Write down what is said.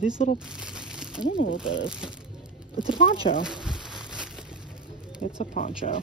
These little, I don't know what that is. It's a poncho. It's a poncho.